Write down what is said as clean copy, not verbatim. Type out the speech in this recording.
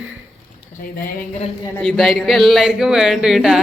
പക്ഷേ ഇതായ ഭയങ്കര ഇതായിരിക്കും എല്ലാവർക്കും വേണ്ട കേട്ടാ.